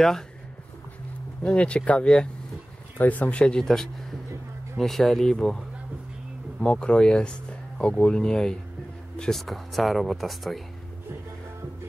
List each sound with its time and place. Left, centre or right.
1.4 s speech: centre
6.6 s speech: centre